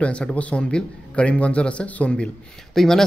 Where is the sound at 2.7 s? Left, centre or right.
Centre.